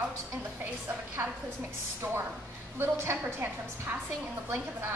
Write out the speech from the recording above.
Out in the face of a cataclysmic storm, little temper tantrums passing in the blink of an eye.